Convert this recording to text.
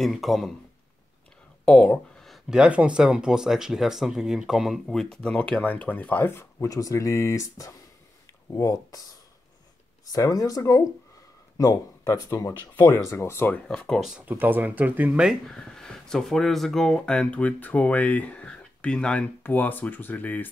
In common. Or the iPhone 7 Plus actually have something in common with the Nokia 925, which was released, what, 7 years ago? No, that's too much. 4 years ago, sorry, of course, 2013 May. So 4 years ago, and with Huawei P9 Plus, which was released